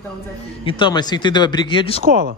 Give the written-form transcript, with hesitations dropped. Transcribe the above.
Então, mas você entendeu? É briguinha de escola.